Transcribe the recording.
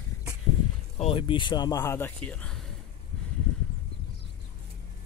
Ó o bicho amarrado aqui, ó.